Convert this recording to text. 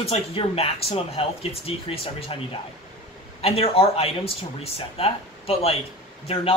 It's like your maximum health gets decreased every time you die. And there are items to reset that, but like, they're not.